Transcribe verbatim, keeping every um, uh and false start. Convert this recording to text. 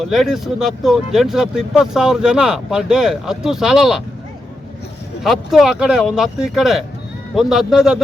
Ladies ಒಂದು ಹತ್ತು, gents ಹತ್ತು, ಇಪ್ಪತ್ತು ಸಾವಿರ ಜನ ಪರ್ ಡೇ. ಹತ್ತು ಸಾಲಲ್ಲ. ಹತ್ತು ಆ ಕಡೆ, ಒಂದು ಹತ್ತು ಈ ಕಡೆ, ಒಂದು ಹದಿನೈದು.